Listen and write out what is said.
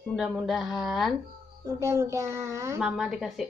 Mudah-mudahan Mudah-mudahan Mama dikasih.